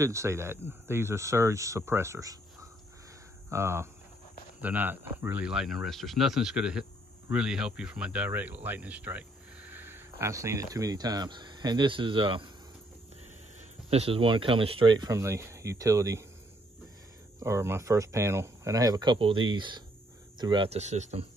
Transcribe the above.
Shouldn't say that. These are surge suppressors. They're not really lightning arresters. Nothing's going to really help you from a direct lightning strike. I've seen it too many times. And this is one coming straight from the utility, or my first panel. And I have a couple of these throughout the system.